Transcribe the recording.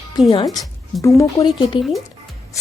পেঁয়াজ ডুমো করে কেটে নিন।